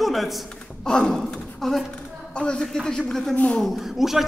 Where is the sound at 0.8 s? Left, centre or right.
Centre.